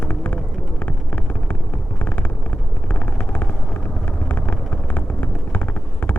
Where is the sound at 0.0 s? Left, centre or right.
Left.